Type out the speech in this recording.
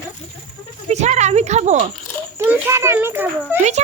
তুই ছাড়, আমি খাবো। তুমি ছাড়, আমি খাবো। তুই।